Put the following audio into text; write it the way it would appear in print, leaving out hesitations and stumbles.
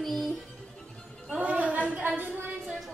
Me. Oh, I'm just going in circles.